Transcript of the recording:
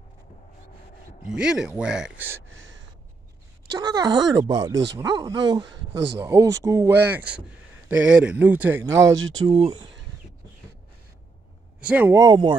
Minute Wax. I got heard about this one. I don't know. This is an old school wax. They added new technology to it. It's in Walmart.